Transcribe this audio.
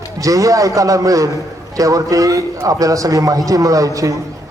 जेही ऐकायला मिळेल त्यावरती आपल्याला सगळी माहिती मिळायची.